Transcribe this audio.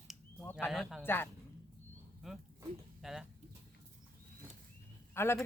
หัวปลานวลจันทร์ ได้แล้ว เอาละ